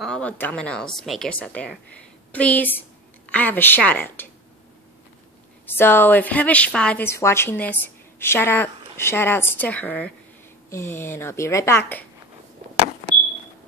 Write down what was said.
All the dominoes makers out there, please, I have a shout out. So if Hevish 5 is watching this, shout outs to her, and I'll be right back.